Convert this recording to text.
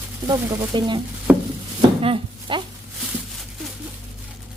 ล้มก็บ่เป็นหยัง ฮะไป